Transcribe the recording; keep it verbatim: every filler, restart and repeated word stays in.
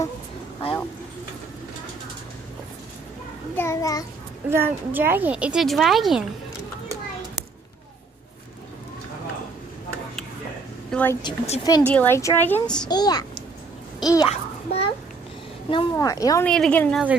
I don't. The dragon. It's a dragon. You like, Finn, do you like dragons? Yeah. Yeah. Mom? No more. You don't need to get another.